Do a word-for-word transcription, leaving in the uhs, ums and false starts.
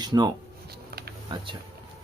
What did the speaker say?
কৃষ্ণ। আচ্ছা।